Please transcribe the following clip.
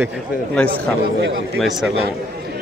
الله يسخر، الله يسر لهم.